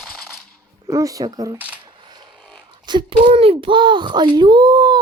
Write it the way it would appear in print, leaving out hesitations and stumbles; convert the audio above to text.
Ну все, короче. Це повний баг, алло!